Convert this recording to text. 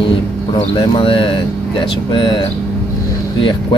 Problema de ja'e chupe. Ryekuéra.